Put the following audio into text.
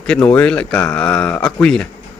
Kết nối lại cả ắc quy này.